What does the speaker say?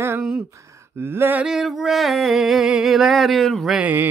Let it rain, let it rain.